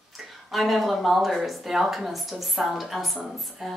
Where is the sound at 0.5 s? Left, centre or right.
Centre.